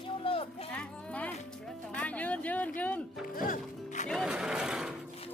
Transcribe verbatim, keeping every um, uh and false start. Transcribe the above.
มา มายืนยืนยืน ยืน